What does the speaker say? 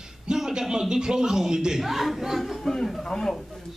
Now I got my good clothes on today.